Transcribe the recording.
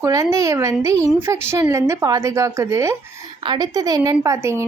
குழந்தைய வந்து இன்ஃபெக்ஷன்லேருந்து பாதுகாக்குது. அடுத்தது என்னென்னு பார்த்தீங்கன்னா.